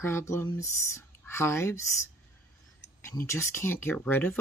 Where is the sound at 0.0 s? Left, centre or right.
Left.